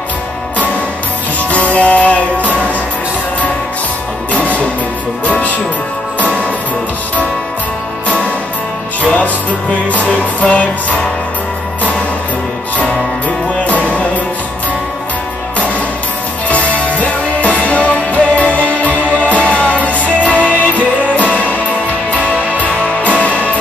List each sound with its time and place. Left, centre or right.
1.5 s music: left
4.3 s music: left
9.1 s music: left
13.7 s music: left
16.4 s music: left